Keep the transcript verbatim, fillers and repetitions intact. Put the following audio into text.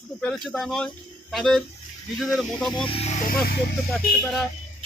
শুধু পেরেছে তা নয়, তাদের নিজেদের মতামত প্রকাশ করতে পারছে তারা।